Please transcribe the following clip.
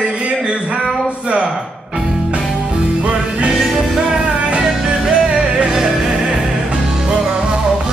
In this house, but me and my empty bed. But I'm all.